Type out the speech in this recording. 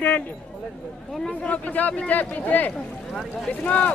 पीछे पीछे पीछे।